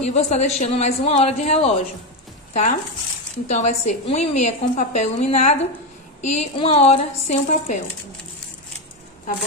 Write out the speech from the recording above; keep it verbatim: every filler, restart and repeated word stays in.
E vou estar deixando mais uma hora de relógio, tá? Então, vai ser uma e meia com papel iluminado e uma hora sem o papel, tá bom?